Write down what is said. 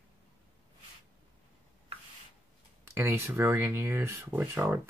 Any civilian use, which I would